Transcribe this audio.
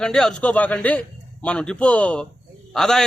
అరుచుకోబాకండి, మనం డిపో ఆదాయం.